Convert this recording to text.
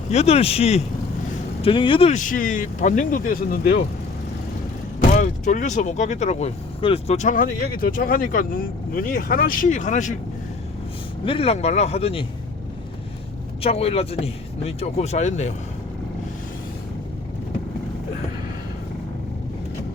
8시, 저녁 8시 반 정도 됐었는데요. 아, 졸려서 못 가겠더라고요. 그래서 여기 도착하니까 눈이 하나씩 하나씩 내릴락 말락 하더니 자고 일어났더니 눈이 조금 쌓였네요.